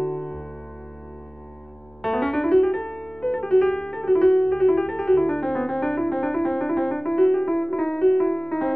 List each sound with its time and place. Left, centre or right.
0.0 s music: centre
2.0 s piano: centre